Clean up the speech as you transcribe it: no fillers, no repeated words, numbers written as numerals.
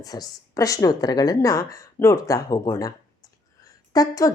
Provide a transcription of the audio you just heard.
Answers, ಪ್ರಶ್ನೋತ್ತರಗಳನ್ನು ನೋಡ್ತಾ ಹೋಗೋಣ. ತತ್ವ.